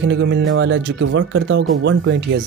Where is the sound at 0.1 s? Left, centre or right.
Right.